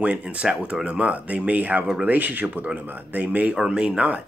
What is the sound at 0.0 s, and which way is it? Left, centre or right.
Speech, right.